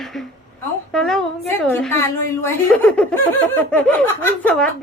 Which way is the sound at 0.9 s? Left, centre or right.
Centre.